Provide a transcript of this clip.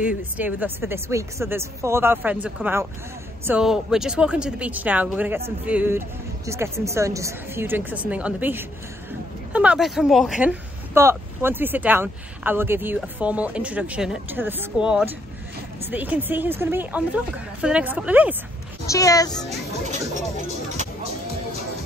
To stay with us for this week. So there's four of our friends have come out. So we're just walking to the beach now. We're gonna get some food, just get some sun, just a few drinks or something on the beach. I'm out of breath from walking, but once we sit down, I will give you a formal introduction to the squad so that you can see who's gonna be on the vlog for the next couple of days. Cheers!